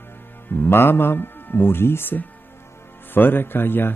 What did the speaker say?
Mama murise fără ca ea.